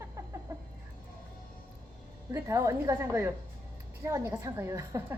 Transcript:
이거 다 언니가 산 거예요. 피라 언니가 산 거예요.